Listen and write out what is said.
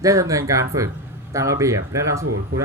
ได้ดำเนินการฝึกตามระเบียบและหลักสูตรครู